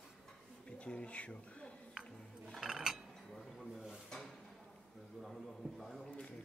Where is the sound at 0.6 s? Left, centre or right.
Left.